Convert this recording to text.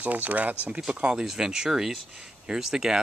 Nozzles are out. Some people call these venturis. Here's the gas.